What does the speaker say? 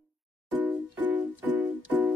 (no speech)